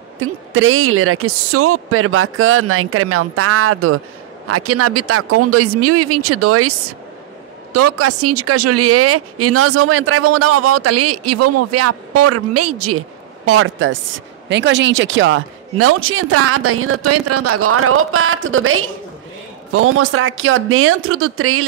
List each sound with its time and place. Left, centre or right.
0.2 s a woman's voice: right
7.7 s a woman's voice: right